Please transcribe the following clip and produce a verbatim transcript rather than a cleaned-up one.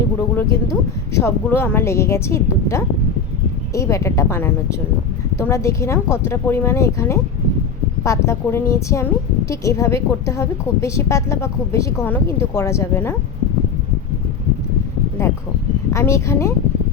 গুঁড়োগুলো কিন্তু সবগুলো আমার লেগে গেছে এই দুধটা এই ব্যাটারটা বানানোর জন্য। তোমরা দেখে নাও কতটা পরিমাণে এখানে পাতলা করে নিয়েছি আমি। ঠিক এভাবে করতে হবে, খুব বেশি পাতলা বা খুব বেশি ঘন কিন্তু করা যাবে না। দেখো আমি এখানে।